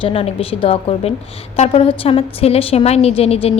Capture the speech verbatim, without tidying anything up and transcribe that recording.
জন্য অনেক বেশি দোয়া করবেন। তারপরে হচ্ছে আমার ছেলে সেমাই নিজে নিজে।